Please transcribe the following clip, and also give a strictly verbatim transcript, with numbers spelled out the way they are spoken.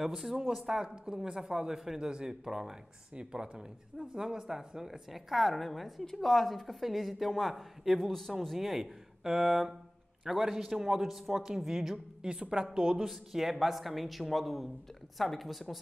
Vocês vão gostar quando começar a falar do iPhone doze Pro Max e Pro também. Não, vocês vão gostar. Vocês vão, assim, é caro, né? Mas a gente gosta, a gente fica feliz de ter uma evoluçãozinha aí. Uh, agora a gente tem um modo desfoque em vídeo, isso para todos, que é basicamente um modo, sabe, que você consegue